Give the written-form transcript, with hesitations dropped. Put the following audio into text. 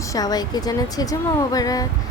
সবাইকে জানাচ্ছি জুম্মা মোবারক।